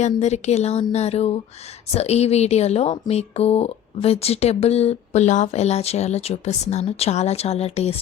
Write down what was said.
అందరికీ ఎలా ఉన్నారు? సో ఈ వీడియోలో మీకు వెజిటేబుల్ పులావ్ ఎలా చేయాలో చూపిస్తున్నాను. చాలా చాలా.